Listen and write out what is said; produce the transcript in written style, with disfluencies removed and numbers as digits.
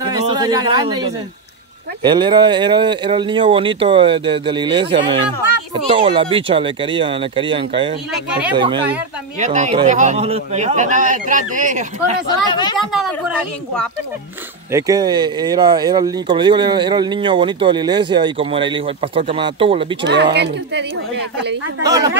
Ya grande, dicen. Él era el niño bonito de la iglesia, man. Todas las bichas le querían caer. Y le queremos caer también. Y usted andaba detrás de ellos. Por eso usted andaba por ahí. Bien guapo. Es que era el niño, como le digo, era el niño bonito de la iglesia y como era el hijo del pastor que amaba, todas las bichas le daban hambre. Que usted dijo que le dijo.